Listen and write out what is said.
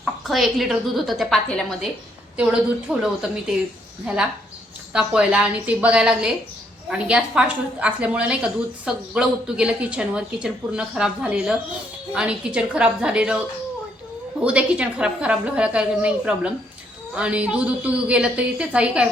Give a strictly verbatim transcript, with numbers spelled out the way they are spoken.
अख्खं एक लिटर दूध होतं त्या पातेल्यामध्ये, तेवढं दूध ठेवलं होतं मी ते ह्याला तापवायला आणि ते बघायला लागले आणि गॅस फास्ट असल्यामुळे नाही का दूध सगळं उतू गेलं किचनवर. किचन पूर्ण खराब झालेलं आणि किचन खराब झालेलं होऊ दे, किचन खराब खराब व्हायला काय नाही प्रॉब्लेम. आणि दूध उतू गेलं तरी त्याचाही काय.